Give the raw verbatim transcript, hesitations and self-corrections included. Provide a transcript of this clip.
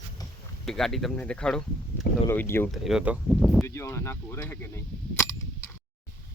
ગાડી તમને દેખાડું. ઓલો વિડીયો ઉતાર્યો હતો, જોજો હમણાં નાખવું રહે કે નહીં.